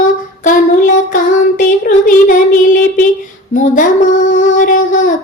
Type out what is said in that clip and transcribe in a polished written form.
కనుల కాంతి హృదిన నిలిపి ముదమారహ.